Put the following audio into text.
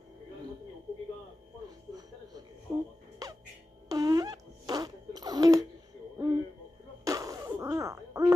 중요한 선택이 오코기가 똑바로 응수를 했다는 점이에요.